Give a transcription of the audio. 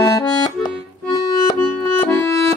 (no speech)